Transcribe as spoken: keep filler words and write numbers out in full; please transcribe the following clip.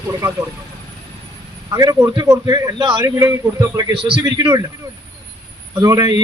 കൊടുക്കാൻ തുടങ്ങി. അങ്ങനെ കൊടുത്ത് കൊടുത്ത് എല്ലാ ആനുകൂല്യങ്ങളും കൊടുത്തപ്പോഴേക്ക് സെസ് പിരിക്കണമില്ല. അതുപോലെ ഈ.